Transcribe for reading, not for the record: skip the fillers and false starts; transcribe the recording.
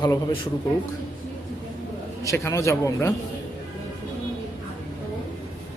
ভালোভাবে শুরু করুক, সেখানেও যাব আমরা।